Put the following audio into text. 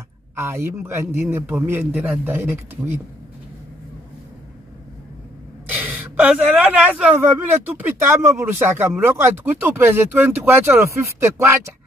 Ayi mbwandine pomiyendera direct win. Barcelona aswavamile tupitamo mu Lusaka muno kwati kuti upeze 20 kwacha olo 50 kwacha.